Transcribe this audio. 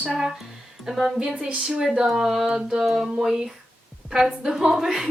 Mam więcej siły do moich prac domowych.